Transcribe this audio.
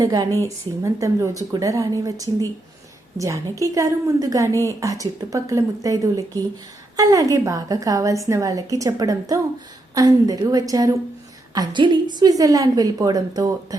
గానే సీమంతం రోజు కూడా రానే వచ్చింది. జానకి గారు ముందుగానే ఆ చుట్టుపక్కల ముత్తైదువులకి అలాగే బాగా కావాల్సిన వాళ్ళకి చెప్పడంతో అందరూ వచ్చారు. అంజలి స్విట్జర్లాండ్ వెళ్ళిపోవడంతో.